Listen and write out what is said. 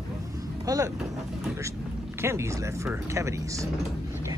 Oh, look. There's candies left for cavities.